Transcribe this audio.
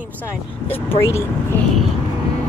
Sign. This is Brady.